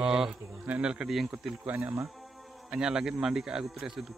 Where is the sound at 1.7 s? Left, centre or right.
Right.